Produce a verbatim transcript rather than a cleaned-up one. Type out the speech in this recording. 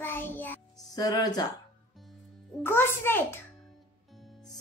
सरळ जा. Go straight.